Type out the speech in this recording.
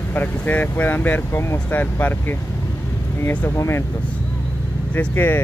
Para que ustedes puedan ver cómo está el parque en estos momentos. Así es que